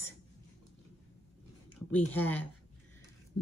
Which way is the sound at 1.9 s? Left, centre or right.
Centre.